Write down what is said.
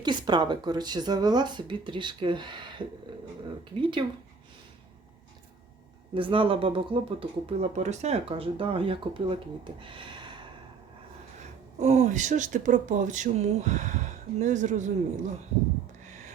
Такі справи, коротше, завела собі трішки квітів. Не знала баба клопоту, купила порося, я кажу, да, я купила квіти. Ой, що ж ти пропав? Чому? Не зрозуміло.